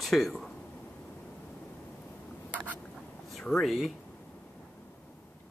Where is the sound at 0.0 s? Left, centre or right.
Centre.